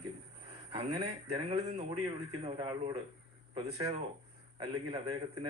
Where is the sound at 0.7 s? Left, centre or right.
Centre.